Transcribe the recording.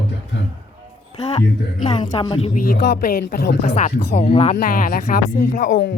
จากท่าน พระนางจามเทวีก็เป็นปฐมกษัตริย์ของล้านนานะครับ ซึ่งพระองค์